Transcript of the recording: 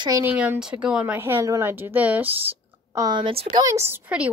Training him to go on my hand when I do this. It's going pretty